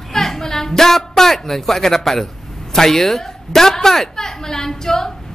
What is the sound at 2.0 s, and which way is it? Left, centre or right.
A woman's voice, centre.